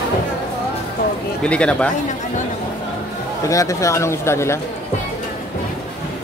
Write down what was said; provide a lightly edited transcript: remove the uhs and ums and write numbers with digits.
Pogi. Bili ka na ba? Ay, ng ano, ng Tignan natin sa anong isda nila.